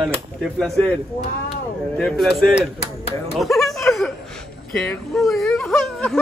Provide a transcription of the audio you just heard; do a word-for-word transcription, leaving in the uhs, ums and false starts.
Qué placer. Wow. Qué placer. ¡Qué hueva!